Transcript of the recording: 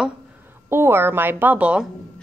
Or my bubble.